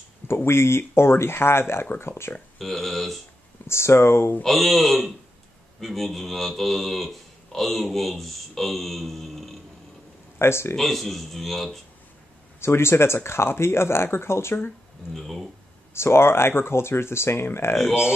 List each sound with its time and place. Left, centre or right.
0.5 s speech: left
2.6 s speech: centre
3.6 s speech: left
4.4 s speech: centre
10.4 s speech: left
10.8 s speech: centre
12.5 s speech: left
15.1 s speech: centre
15.9 s speech: left